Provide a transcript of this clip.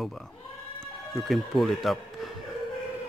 You can pull it up.